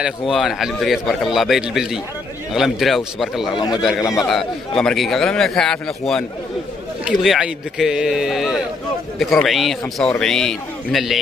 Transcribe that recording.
الاخوان حال البدريه تبارك الله، بيد البلدي غلام الدراوش تبارك الله، اللهم بارك، اللهم رقيقه، غلام عارف الاخوان كيبغي يعيد ديك 40 45 من.